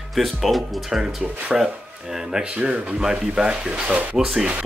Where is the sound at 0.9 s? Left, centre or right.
Centre.